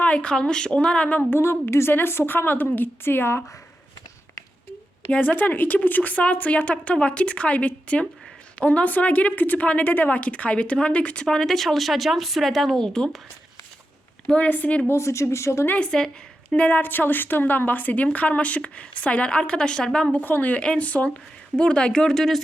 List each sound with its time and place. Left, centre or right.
0.0 s a woman's voice: left
1.3 s a woman's voice: left
5.1 s a woman's voice: left; by 13.2 s centre
14.3 s a woman's voice: left
14.9 s speech: left
15.8 s speech: centre
16.5 s a woman's voice: left
20.1 s a woman's voice: left
20.6 s a woman's voice: left; by 22.4 s centre